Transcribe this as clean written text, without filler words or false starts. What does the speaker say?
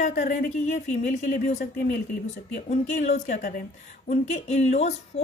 क्या कर रहे हैं, देखिए ये फीमेल के लिए भी हो सकती है, मेल के लिए भी हो सकती है। उनके इन लॉज क्या कर रहे हैं, उनके इन लॉज।